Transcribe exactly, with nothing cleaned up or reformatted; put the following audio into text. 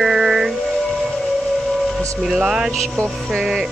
Miss Milage Coffee.